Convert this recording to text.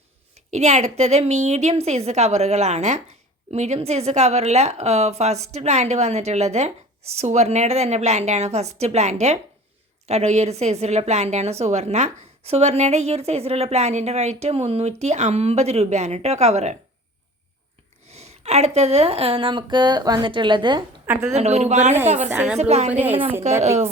ഇനി അടുത്തത് medium size കവറുകളാണ്. Medium size കവറിൽ ഫസ്റ്റ് പ്ലാന്റ് വന്നിട്ടുള്ളത് സുവർണയുടെ തന്നെ പ്ലാന്റാണ്. ഫസ്റ്റ് പ്ലാന്റ് കേട്ടോ, ഈ ഒരു സൈസിലുള്ള പ്ലാന്റാണ് സുവർണ. സുവർണയുടെ ഈ ഒരു സൈസിലുള്ള പ്ലാന്റിന്റെ റേറ്റ് 350 രൂപയാണ് കേട്ടോ കവറ്. അടുത്തത് നമുക്ക് വന്നിട്ടുള്ളത് അടുത്തത് ഒരുപാട് കവർ സൈസ് പ്ലാന്റുകൾ നമുക്ക്.